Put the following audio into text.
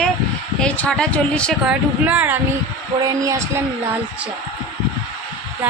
এই 6:40-এ ঘরে ঢুকলো, আর আমি করে নিয়ে আসলাম লাল চা।